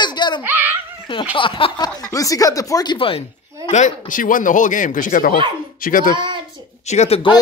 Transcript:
Get him! Lucy got the porcupine. She won the whole game because she got the whole. She got the gold.